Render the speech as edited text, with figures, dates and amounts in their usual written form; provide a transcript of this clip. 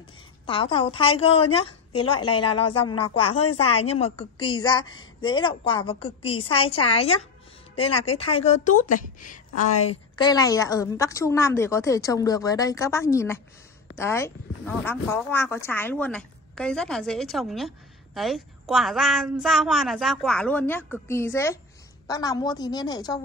Táo tàu Tiger nhá. Cái loại này là dòng là quả hơi dài nhưng mà cực kỳ ra dễ đậu quả và cực kỳ sai trái nhá. Đây là cái Tiger Tooth này. Cây này là ở Bắc Trung Nam thì có thể trồng được. Với đây các bác nhìn này. Đấy, nó đang có hoa có trái luôn này. Cây rất là dễ trồng nhá. Đấy, quả ra hoa là ra quả luôn nhá, cực kỳ dễ. Bác nào mua thì liên hệ cho.